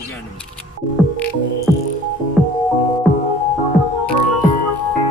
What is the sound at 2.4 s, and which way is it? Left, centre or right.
Music, centre.